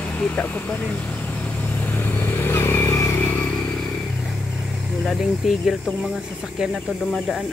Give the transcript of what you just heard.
Kita ko pa rin. Wala ding tigil tong mga sasakyan na to dumadaan.